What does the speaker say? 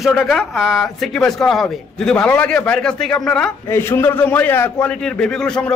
টাকা স্যাক্রিফাইস করা হবে। যদি ভালো লাগে বাইরের কাছ থেকে আপনারা এই সৌন্দর্যময় কোয়ালিটির বেবিগুলো সংগ্রহ।